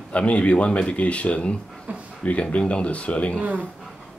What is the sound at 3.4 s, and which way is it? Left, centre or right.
Speech, right.